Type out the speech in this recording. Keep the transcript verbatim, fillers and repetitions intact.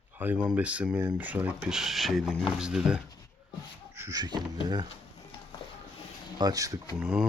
Hayvan beslemeye müsait bir şey deniyor. Bizde de şu şekilde açtık bunu.